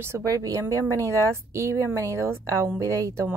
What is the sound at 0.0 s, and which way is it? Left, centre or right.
A woman's voice, right.